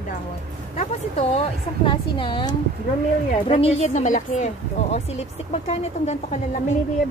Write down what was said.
Dahon. Tapos ito, isang klase ng Bromeliad. Bromeliad na malaki. Oo, si lipstick. Magkano itong ganito kalalaki? Maybe.